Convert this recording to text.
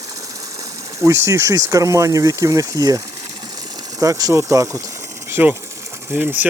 Усі шість карманів, які в них є. Так що отак от. Все. Всім.